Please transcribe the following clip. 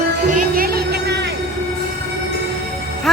เจลี่จังหน่อย